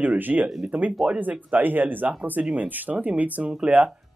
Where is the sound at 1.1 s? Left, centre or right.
Right.